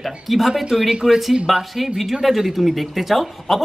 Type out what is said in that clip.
কিভাবে তৈরি করেছি বা সেই ভিডিওটা যদি তুমি দেখতে চাও,